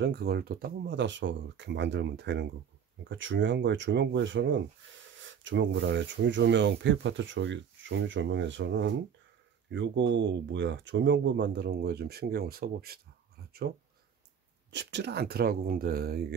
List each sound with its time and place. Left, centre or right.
0.0 s speech: right